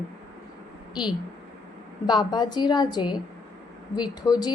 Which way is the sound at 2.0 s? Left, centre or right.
Centre.